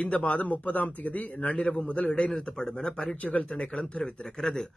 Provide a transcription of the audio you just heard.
இந்த மாதம் 30ஆம் தேதி நள்ளிரவு முதல் இடைநிறுத்தப்படும் என பரீட்சைகள் திணைக்களம் தெரிவித்திருக்கிறது.